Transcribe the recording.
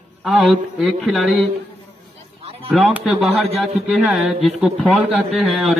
Out. एक खिलाड़ी ground से बाहर जा चुके हैं जिसको फॉल कहते हैं और।